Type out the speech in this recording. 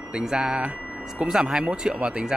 Tính ra cũng giảm 21 triệu và tính ra.